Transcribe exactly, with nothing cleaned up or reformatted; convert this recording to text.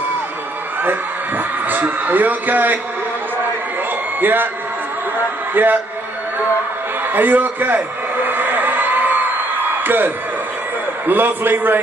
Hey, are you okay? Yeah? Yeah? Are you okay? Good. Lovely rain.